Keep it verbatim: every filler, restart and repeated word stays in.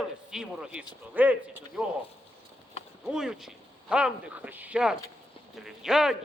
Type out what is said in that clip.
Всі вороги столиці до нього, пануючи, там, де Хрещатик дерев'яні.